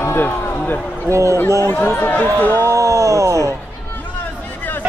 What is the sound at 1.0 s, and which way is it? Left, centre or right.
Speech, right.